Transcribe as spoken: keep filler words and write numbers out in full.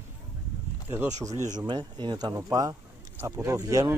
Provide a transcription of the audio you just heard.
Εδώ σουβλίζουμε, είναι τα νοπά, από εδώ βγαίνουν.